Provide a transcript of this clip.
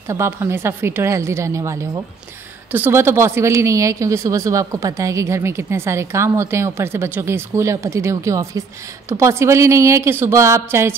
तब आप हमेशा फिट और हेल्दी रहने वाले हो। तो सुबह तो पॉसिबल ही नहीं है, क्योंकि सुबह सुबह आपको पता है कि घर में कितने सारे काम होते हैं, ऊपर से बच्चों के स्कूल और पतिदेव के ऑफिस, तो पॉसिबल ही नहीं है कि सुबह आप चाहे।